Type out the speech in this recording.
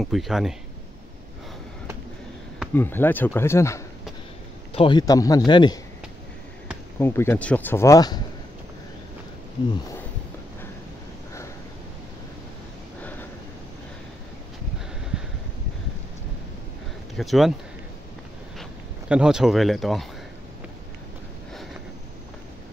Pui kha ni. Helai chho kal hi chuan thaw hi tam hman hle a ni. Kawngpui kan chhuak chho va. Tikha chuan kan haw chho ve leh tawh ang.